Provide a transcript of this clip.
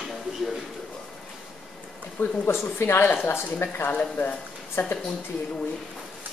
Così all'intervallo. E poi comunque sul finale la classe di McCalebb, 7 punti lui.